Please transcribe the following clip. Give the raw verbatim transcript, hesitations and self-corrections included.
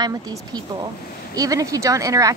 With these people. Even if you don't interact.